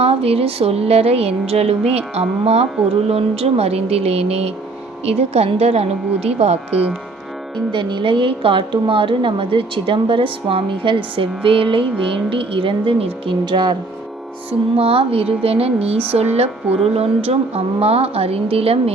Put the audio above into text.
விரு சொல்லற என்றலுமே அம்மா பொருளொன்று மறிந்திலேனே. இது கந்தர் அனுபூதி வாக்கு. இந்த நிலையைக் காட்டுமாறு நமது சிதம்பர சுவாமிகள் செவ்வேளை வேண்டி இரந்து நிற்கின்றார். சும்மா விருவென நீசொல்லப் பொருளொன்றும் அம்மா அறிந்திலம்.